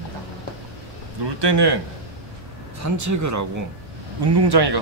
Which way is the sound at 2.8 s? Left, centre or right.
Right.